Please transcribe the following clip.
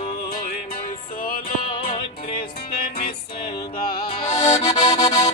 Estoy muy solo y triste en mi celda.